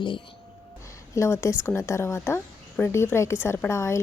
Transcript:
ఇలా ఒత్తేసుకున్న తర్వాత ఇప్పుడు డీప్ ఫ్రైకి సరిపడా ఆయిల్.